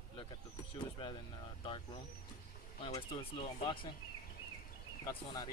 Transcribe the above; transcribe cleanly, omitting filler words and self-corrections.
Look at the shoes rather than a dark room. Anyway, let's do this little unboxing. Got this one at.